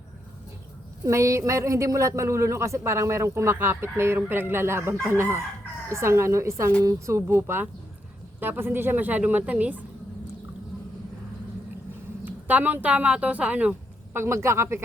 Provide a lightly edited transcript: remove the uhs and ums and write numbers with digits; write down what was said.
Hindi mo lahat malulunok kasi parang mayroong kumakapit, mayroong pinaglalaban pa na isang subo pa. Tapos hindi siya masyado matamis. Tamang-tama to sa ano, pag magkakape ka.